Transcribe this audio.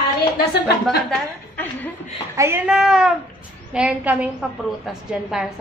Nasa Ayun na! Meron kaming paprutas dyan para sa